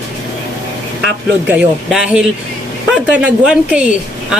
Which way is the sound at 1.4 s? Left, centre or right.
Centre.